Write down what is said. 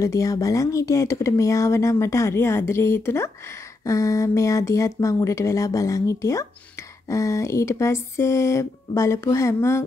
දිහා බලන් හිටියා. එතකොට මෙයාව නම් මට හරි ආදරේ හිතුණා. මෙයා දිහාත් මං උඩට වෙලා බලන් හිටියා. ඊට පස්සේ බලපු හැම.